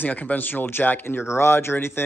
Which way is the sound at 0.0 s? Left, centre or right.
Left.